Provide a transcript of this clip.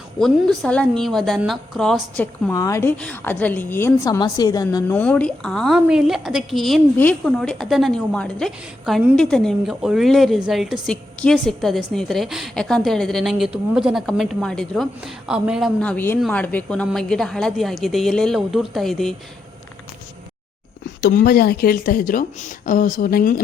ಒಂದು ಸಲ ನೀವು ಅದನ್ನು ಕ್ರಾಸ್ ಚೆಕ್ ಮಾಡಿ, ಅದರಲ್ಲಿ ಏನು ಸಮಸ್ಯೆ ಇದೆ ಅದನ್ನು ನೋಡಿ, ಆಮೇಲೆ ಅದಕ್ಕೆ ಏನು ಬೇಕು ನೋಡಿ, ಅದನ್ನು ನೀವು ಮಾಡಿದರೆ ಖಂಡಿತ ನಿಮಗೆ ಒಳ್ಳೆ ರಿಸಲ್ಟ್ ಸಿಕ್ಕೇ ಸಿಗ್ತದೆ ಸ್ನೇಹಿತರೆ. ಯಾಕಂತ ಹೇಳಿದರೆ ನನಗೆ ತುಂಬ ಜನ ಕಮೆಂಟ್ ಮಾಡಿದರು, ಮೇಡಮ್ ನಾವು ಏನು ಮಾಡಬೇಕು, ನಮ್ಮ ಗಿಡ ಹಳದಿ ಆಗಿದೆ, ಎಲೆಲ್ಲ ಉದುರ್ತಾ ಇದೆ, ತುಂಬ ಜನ ಕೇಳ್ತಾಯಿದ್ರು. ಸೊ ನಂಗೆ.